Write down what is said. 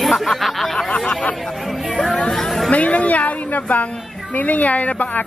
May nangyari na bang